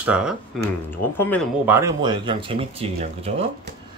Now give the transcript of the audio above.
원펀맨은 뭐 말해 뭐해, 그냥 재밌지 그냥, 그죠?